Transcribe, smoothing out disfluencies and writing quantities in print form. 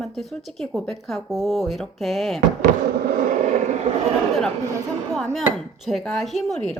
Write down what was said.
한테 솔직히 고백하고 이렇게 사람들 앞에서 선포하면 죄가 힘을 잃어.